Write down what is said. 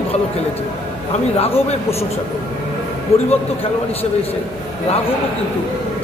ভালো খেলেছে। আমি রাঘবের প্রশংসা করব। পরিবর্ত খেলোয়াড় হিসেবে এসে রাঘবও কিন্তু।